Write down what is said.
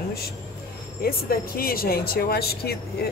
Esse daqui, gente, eu acho que...